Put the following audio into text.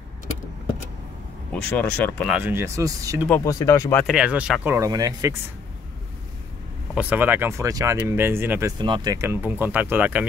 Ușor, ușor până ajunge sus și după pot să-i dau și bateria jos și acolo rămâne fix. O să văd dacă îmi fură ceva din benzină peste noapte când pun contactul, dacă.